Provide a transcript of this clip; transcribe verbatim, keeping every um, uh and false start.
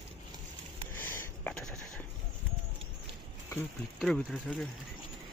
भित्रभित्र छ क्या।